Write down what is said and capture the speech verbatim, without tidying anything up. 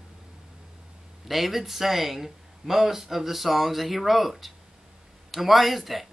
David sang most of the songs that he wrote. And why is that?